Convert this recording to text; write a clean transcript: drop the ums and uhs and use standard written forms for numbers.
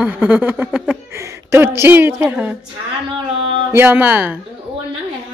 Tôi chi thế hả? Giờ mà.